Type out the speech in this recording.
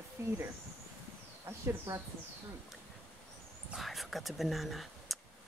Feeder. I should have brought some fruit. Oh, I forgot the banana.